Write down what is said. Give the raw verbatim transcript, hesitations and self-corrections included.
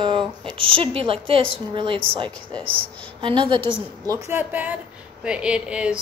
It should be like this when really it's like this. I know that doesn't look that bad, but it is.